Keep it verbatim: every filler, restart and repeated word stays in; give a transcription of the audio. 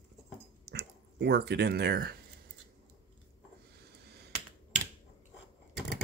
Work it in there.